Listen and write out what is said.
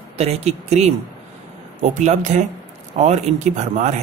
तरह की क्रीम उपलब्ध है और इनकी भरमार है।